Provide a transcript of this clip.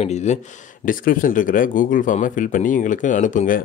வேண்டியது டிஸ்கிரிப்ஷனில் இருக்கிற கூகுள் ஃபார்மை ஃபில் பண்ணி எங்களுக்கு அனுப்புங்க.